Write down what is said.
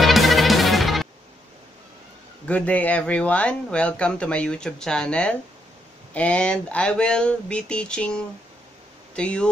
Good day everyone! Welcome to my YouTube channel, and I will be teaching to you